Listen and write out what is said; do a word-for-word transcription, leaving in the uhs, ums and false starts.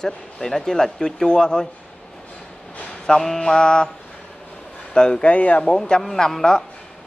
Thì nó chỉ là chua chua thôi. Xong từ cái bốn chấm năm đó.